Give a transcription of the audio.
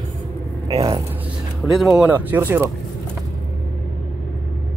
Ayan. Ulitin mo muna. 0-0.